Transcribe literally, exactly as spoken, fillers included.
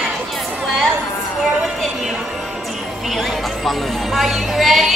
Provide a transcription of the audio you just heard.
Swell and swirl within you. Do you feel it? Are you ready?